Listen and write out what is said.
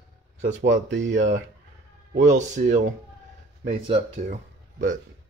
So that's what the oil seal mates up to. But